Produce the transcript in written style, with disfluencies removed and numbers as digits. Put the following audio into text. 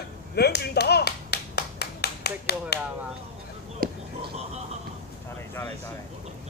兩段打。逼咗佢啦係嘛？再嚟再嚟再嚟。